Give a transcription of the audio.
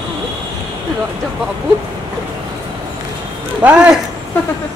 Raja Babu. Bye.